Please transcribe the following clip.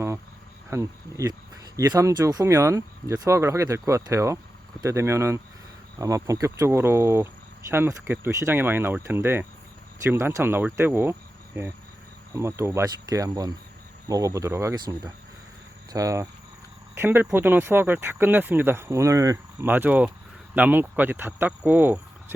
한 2, 3주 후면 이제 수확을 하게 될 것 같아요. 그때 되면은 아마 본격적으로 샤인머스켓도 시장에 많이 나올 텐데 지금도 한참 나올 때고, 예, 한번 또 맛있게 한번 먹어보도록 하겠습니다. 자, 캠벨포도는 수확을 다 끝냈습니다. 오늘 마저 남은 것까지 다 닦고.